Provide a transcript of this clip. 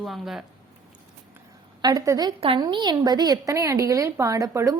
அடுத்தது கன்னி என்பது எத்தனை அடிகளில் பாடப்படும்?